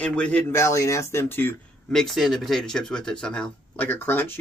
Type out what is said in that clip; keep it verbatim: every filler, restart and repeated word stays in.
In with Hidden Valley and ask them to mix in the potato chips with it somehow. Like a crunch.